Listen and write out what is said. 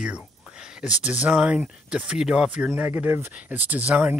You. It's designed to feed off your negative. It's designed